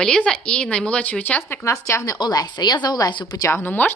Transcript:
Валіза, і наймолодший учасник нас тягне Олеся. Я за Олесю потягну, можна?